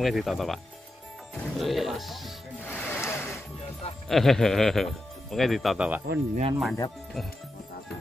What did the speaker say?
Mungkin ditata, Pak. Yes. Mungkin ditata, Pak. Oh, jenengan mandap.